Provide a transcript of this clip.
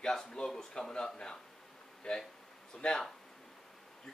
Got some logos coming up now. Okay? So now, you